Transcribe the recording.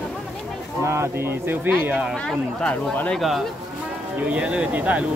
หน้าที่เซลฟี่คนถ่ายรูปอะไรก็ เยอะแยะเลยที่ถ่ายรูป